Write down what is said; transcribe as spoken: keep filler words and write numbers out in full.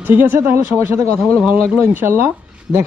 ঠিক আছে, তাহলে সবার সাথে কথা বলে ভালো লাগলো, ইনশাল্লাহ। দেখা।